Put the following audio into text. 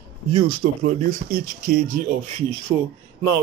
used to produce each kg of fish. So now